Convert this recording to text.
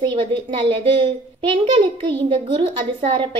செய்வது நல்லது. பெண்களுக்கு இந்த குரு அதிசார